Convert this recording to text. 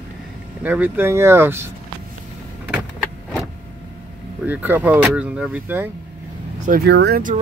And everything else for your cup holders and everything. So if you're interested.